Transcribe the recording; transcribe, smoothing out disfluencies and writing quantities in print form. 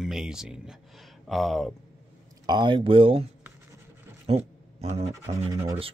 Amazing. I will. Oh, I don't even know where to.